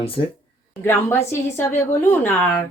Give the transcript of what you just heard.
গ্রামবাসী হিসাবে বলুন আর।